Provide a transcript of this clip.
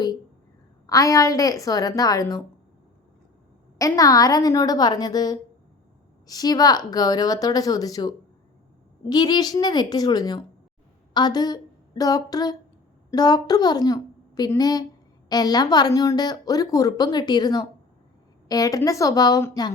അയാളുടെ സ്വരം താഴ്ന്നു. എന്നാരാ നിന്നോട് പറഞ്ഞത്? ശിവ ഗൗരവത്തോടെ ചോദിച്ചു. ഗിരീഷിന്റെ നെറ്റി ചുളിഞ്ഞു. അത് ഡോക്ടർ പറഞ്ഞു. പിന്നെ എല്ലാം പറഞ്ഞുകൊണ്ട് ഒരു കുറിപ്പും കിട്ടിയിരുന്നു. ഏട്ടന്റെ സ്വഭാവം.